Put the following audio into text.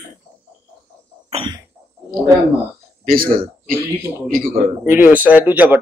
Base कर, eco करो। ݙوجھا۔